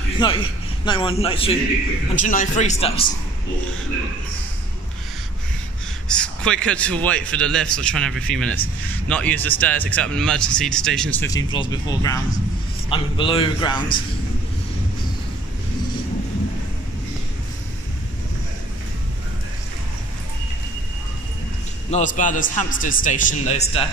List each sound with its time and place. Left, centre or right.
0.2 s a man's voice: centre
6.0 s a man's voice: centre
21.9 s a man's voice: left